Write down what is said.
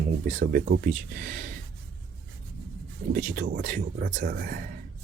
Mógłbyś sobie kupić. By ci to ułatwiło pracę, ale.